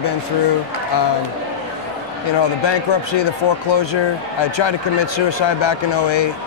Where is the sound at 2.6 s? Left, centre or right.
Left.